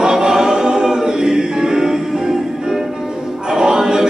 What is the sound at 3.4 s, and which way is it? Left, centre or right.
Music, right.